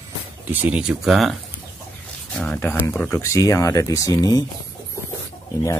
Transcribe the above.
Di sini juga dahan produksi yang ada di sini. Ini.